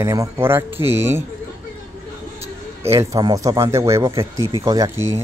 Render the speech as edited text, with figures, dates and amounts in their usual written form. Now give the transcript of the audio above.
Tenemos por aquí el famoso pan de huevo, que es típico de aquí.